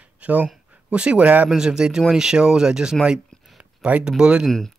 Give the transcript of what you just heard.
So we'll see what happens. If they do any shows, I just might bite the bullet and